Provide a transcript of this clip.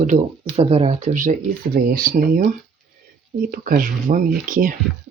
Буду забирати вже із вишнею і покажу вам, які.